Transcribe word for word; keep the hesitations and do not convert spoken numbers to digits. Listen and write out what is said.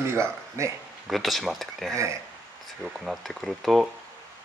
身がねぐっと締まってきて、ね、強くなってくると。